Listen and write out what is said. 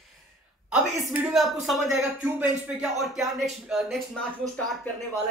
अब इस वीडियो में आपको समझ आएगा क्यों बेंच पे क्या और क्या नेक्स्ट मैच वो स्टार्ट करने वाला।